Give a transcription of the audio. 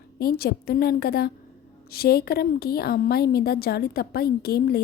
నేను చెప్తున్నాను కదా, శేఖరంకి ఆ అమ్మాయి మీద జాలి తప్ప ఇంకేం లేదు.